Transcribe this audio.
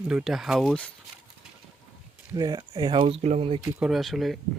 দুইটা হাউস। এই হাউসগুলোর মধ্যে কী করবে আসলে?